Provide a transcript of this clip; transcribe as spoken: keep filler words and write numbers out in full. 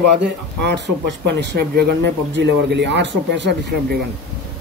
बाद है आठ सौ पचपन स्नैपड्रैगन में पबजी लेवल के लिए, आठ सौ पैंसठ स्नैपड्रैगन।